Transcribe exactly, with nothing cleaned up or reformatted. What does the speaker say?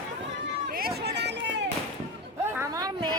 আমার মেয়ে।